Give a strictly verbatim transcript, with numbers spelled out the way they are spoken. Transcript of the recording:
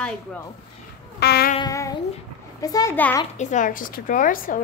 I grow. And beside that is our chest of drawers. So.